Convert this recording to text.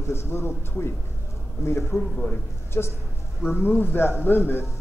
This little tweak, I mean, approval voting, just remove that limit.